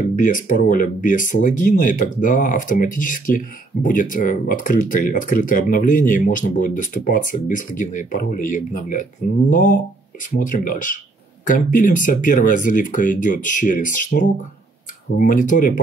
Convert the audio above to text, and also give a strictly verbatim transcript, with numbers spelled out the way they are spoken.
Без пароля, без логина, и тогда автоматически будет открытый, открытое обновление, и можно будет доступаться без логина и пароля и обновлять. Но смотрим дальше. Компилимся. Первая заливка идет через шнурок. В мониторе.